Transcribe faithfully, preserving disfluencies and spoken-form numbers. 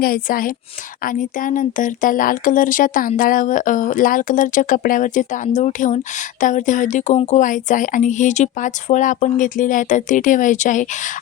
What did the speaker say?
घ्यायचं आहे आणि त्यानंतर त्या लाल कलरच्या तांदळावर, लाल कलरच्या कपड्यावरती तांदूळ ठेवून त्यावरती हळदी कुंकू व्हायचं आहे आणि हे जी पाच फळं आपण घेतलेली आहेत तर ती ठेवायची आहे.